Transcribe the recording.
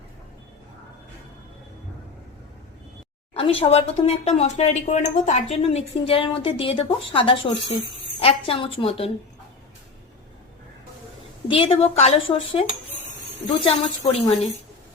আমি সবার প্রথমে একটা মশলা রেডি করে নেব। তার জন্য মিক্সিং জারের মধ্যে দিয়ে দেবো সাদা সর্ষে 1 চামচ মতন, দিয়ে দেবো কালো সর্ষে 2 চামচ পরিমাণে।